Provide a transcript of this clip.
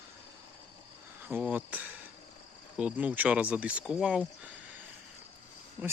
От. Одну вчора задискував.